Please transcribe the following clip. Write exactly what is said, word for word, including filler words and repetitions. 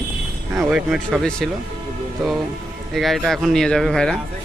হ্যাঁ, ওয়েট মেট সবই ছিল। তো এই গাড়িটা এখন নিয়ে যাবে ভাইরা।